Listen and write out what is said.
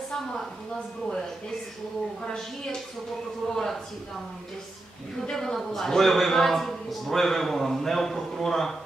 Саме була зброя, десь у гаражі цього прокурора, ці там десь, ну де вона була? Зброя Чи в хаті виявлена не у прокурора.